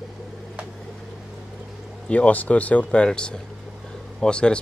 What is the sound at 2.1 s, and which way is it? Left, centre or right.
Speech, left.